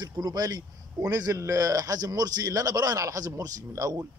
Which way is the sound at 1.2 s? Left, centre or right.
Right.